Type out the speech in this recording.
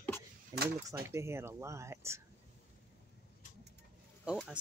And it looks like they had a lot. Oh, I